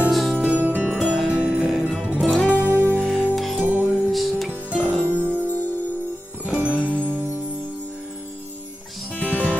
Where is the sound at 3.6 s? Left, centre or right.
Right.